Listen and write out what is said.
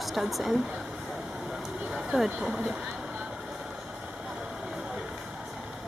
Studs in. Good boy.